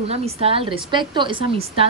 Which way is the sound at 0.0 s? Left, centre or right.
Right.